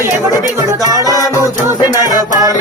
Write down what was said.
ఎగుడు దిగుడు కాడాను చూసి నడపాలి.